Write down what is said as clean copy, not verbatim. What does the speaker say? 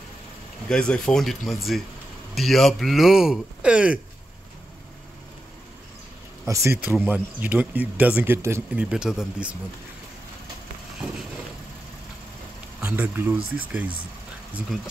Guys, I found it, manze. Diablo. Hey. I see through, man. You don't. It doesn't get any better than this, man. Underglows. This guy is not.